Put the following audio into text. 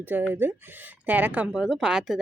இது திறக்கும் போது பார்த்து.